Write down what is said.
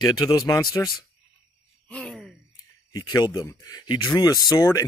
Did to those monsters? He killed them. He drew his sword and